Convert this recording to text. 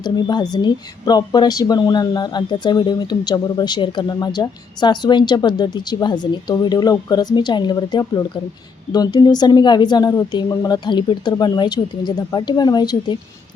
तर मी भाजणी प्रॉपर अशी बनवून आणणार आणि त्याचा व्हिडिओ मी तुमच्याबरोबर शेअर करणार, माझ्या सासूबाईंच्या पद्धतीची भाजणी. तो व्हिडिओ लवकरच मी चॅनलवरती अपलोड करेन. 2-3 दिवसांनी मी गावी जाणार होते, मग मला थालीपीठ तर बनवायचे होते, म्हणजे धपाटे बनवायचे होते.